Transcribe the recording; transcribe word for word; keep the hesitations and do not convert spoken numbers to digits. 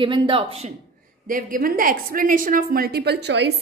Given the option. They have given the explanation of multiple choice.